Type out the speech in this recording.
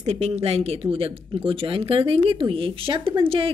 Sleeping line के through जब इनको ज्वाइन कर देंगे तो ये एक शब्द बन जाएगा।